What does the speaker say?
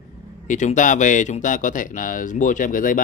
Thì chúng ta về chúng ta có thể là mua cho em cái dây.